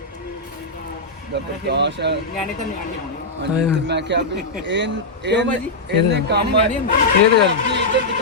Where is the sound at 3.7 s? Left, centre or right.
Right.